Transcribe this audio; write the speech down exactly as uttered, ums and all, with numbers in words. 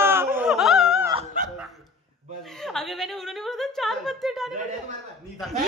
अगर मैंने उन्होंने बोला था चार पत्ते उठाने पड़ते। नहीं था।